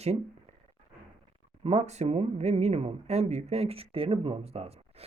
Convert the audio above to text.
Maksimum ve minimum, en büyük ve en küçük değerini bulmamız lazım.